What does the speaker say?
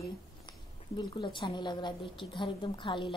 बिल्कुल अच्छा नहीं लग रहा है देख के, घर एकदम खाली।